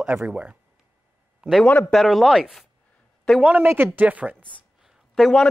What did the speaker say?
Everywhere. They want a better life. They want to make a difference. They want to